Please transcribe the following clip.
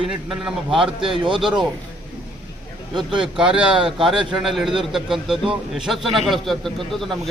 ಈ ನಿಟ್ಟಿನಲ್ಲಿ ನಮ್ಮ ಭಾರತೀಯ ಯೋಧರು ಇವತ್ತು ಈ ಕಾರ್ಯಾಚರಣೆಯಲ್ಲಿ ಇಳಿದಿರ್ತಕ್ಕಂಥದ್ದು, ಯಶಸ್ಸನ್ನು ಗಳಿಸ್ತಾ ಇರ್ತಕ್ಕಂಥದ್ದು ನಮಗೆ.